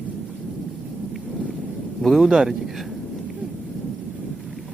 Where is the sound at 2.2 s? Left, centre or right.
Centre.